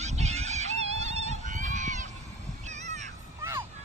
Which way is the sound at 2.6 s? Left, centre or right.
Right.